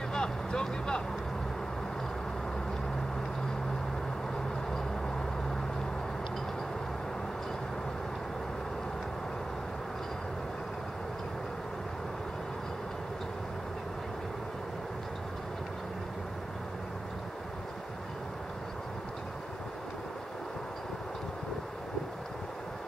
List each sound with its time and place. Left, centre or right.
0.1 s vehicle: centre